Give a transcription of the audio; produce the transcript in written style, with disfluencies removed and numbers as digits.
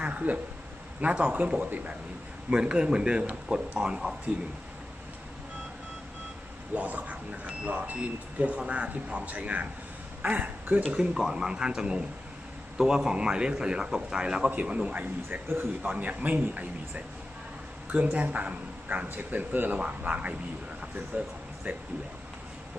เครื่อง หน้าจอเครื่องปกติแบบนี้ เหมือนเกินเหมือนเดิมครับ กด on off ทีหนึ่ง รอสักพักนะครับ รอที่เครื่องเข้าหน้าที่พร้อมใช้งาน อ่ะเครื่องจะขึ้นก่อนบางท่านจะงง ตัวของหมายเลขสัญลักษณ์ตกใจแล้วก็เขียนว่า no IV set ก็คือตอนนี้ไม่มี IV set เครื่องแจ้งตามการเช็คเซนเซอร์ระหว่างล้าง IV อยู่แล้วนะครับ เซนเซอร์ของเซตอยู่แล้ว